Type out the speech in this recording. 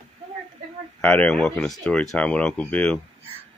Hi there, and welcome to Storytime with Uncle Bill.